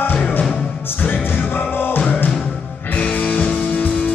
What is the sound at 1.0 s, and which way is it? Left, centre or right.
Music, left.